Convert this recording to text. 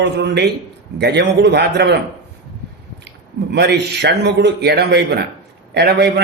చూడండి, గజముఖుడు భాద్రపదం, మరి షణ్ముఖుడు ఎడం వైపున.